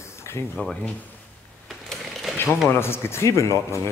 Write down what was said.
Kriegen wir aber hin. Ich hoffe mal, dass das Getriebe in Ordnung